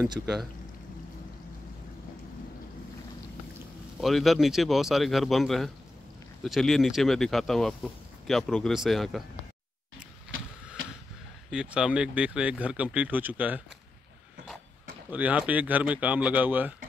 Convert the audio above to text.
बन चुका है। और इधर नीचे बहुत सारे घर बन रहे हैं। तो चलिए नीचे मैं दिखाता हूँ आपको क्या प्रोग्रेस है यहाँ का। एक सामने एक देख रहे हैं, एक घर कंप्लीट हो चुका है और यहाँ पे एक घर में काम लगा हुआ है।